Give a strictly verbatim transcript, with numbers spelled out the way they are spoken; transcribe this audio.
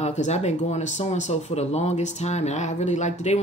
Because uh, I've been going to so-and-so for the longest time, and I really like it. They